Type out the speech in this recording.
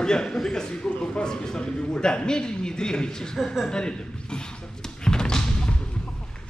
Yeah, because you go too fast, you start to be worried. Да, медленнее двигайтесь. Смотрите.